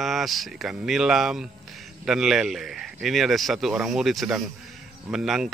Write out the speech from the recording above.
Ikan nilam, dan lele. Ini ada satu orang murid sedang menangkap.